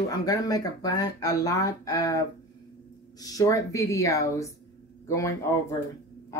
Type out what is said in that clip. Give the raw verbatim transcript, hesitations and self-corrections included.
I'm gonna make a bunch, a lot of short videos going over.